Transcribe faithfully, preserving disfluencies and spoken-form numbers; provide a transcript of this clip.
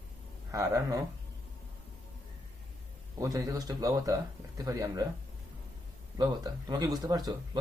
হারানো ওজন is equals to প্লবতা লিখতে পারি আমরা, প্লবতা। তোমরা কি বুঝতে পারছো?